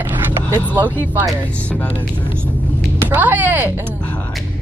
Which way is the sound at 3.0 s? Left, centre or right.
Right.